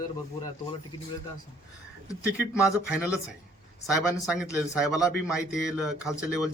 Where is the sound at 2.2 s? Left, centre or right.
Centre.